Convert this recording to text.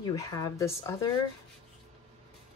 You have this other